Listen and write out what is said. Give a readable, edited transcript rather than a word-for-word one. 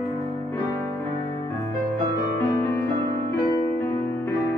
(no speech)